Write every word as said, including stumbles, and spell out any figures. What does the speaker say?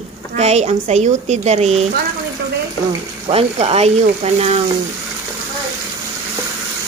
Kay ang sayote diri, oh, kuan kaayo kanang.